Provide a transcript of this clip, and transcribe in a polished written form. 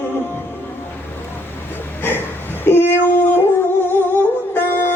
หิวตา